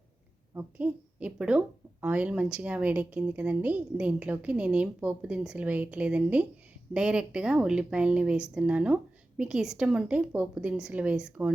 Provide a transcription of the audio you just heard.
Okay, ఇప్పుడు oil మంచిగా వేడెక్కింది కదండి. దీంట్లోకి నేనేం పోపు దినుసులు వేయట్లేదండి, డైరెక్ట్గా ఉల్లిపాయల్ని వేస్తున్నాను. మీకు ఇష్టం ఉంటే పోపు దినుసులు వేసుకోండి.